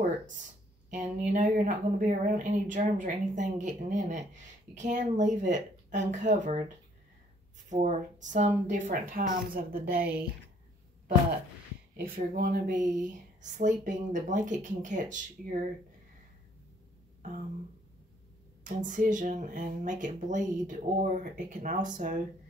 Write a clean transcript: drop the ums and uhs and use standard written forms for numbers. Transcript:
And you know you're not going to be around any germs or anything getting in it, you can leave it uncovered for some different times of the day. But if you're going to be sleeping, the blanket can catch your incision and make it bleed, or it can also